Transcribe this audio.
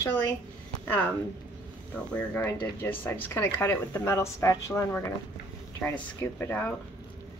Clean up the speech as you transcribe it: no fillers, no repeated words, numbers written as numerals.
Actually, but we're going to I just kind of cut it with the metal spatula, and we're going to try to scoop it out.